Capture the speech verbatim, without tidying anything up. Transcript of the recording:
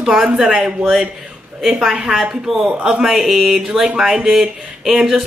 Bonds that I would if I had people of my age, like-minded, and just